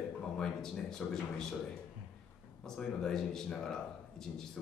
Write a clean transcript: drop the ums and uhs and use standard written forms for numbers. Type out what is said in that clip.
まあ、毎日ね、食事も一緒で、まあ、そういうのを大事にしながら一日過